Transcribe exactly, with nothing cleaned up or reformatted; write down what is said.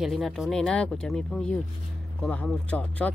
Li nó chỗ này nè của cho mình phong dư của mà họ muốn chọn cho.